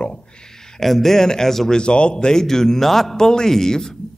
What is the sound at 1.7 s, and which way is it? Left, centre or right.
Speech, left.